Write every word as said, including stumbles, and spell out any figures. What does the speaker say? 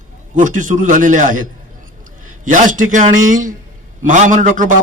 गोष्टी सुरू झालेल्या आहेत. याच ठिकाणी महामानव डॉक्टर बाबा.